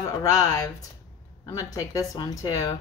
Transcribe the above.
Arrived. I'm going to take this one too.